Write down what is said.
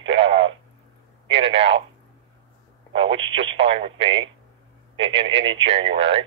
In and out, which is just fine with me in any January.